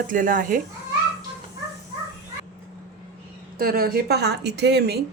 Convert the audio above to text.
घातलेलं आहे. तर हे पहा, इथे मी.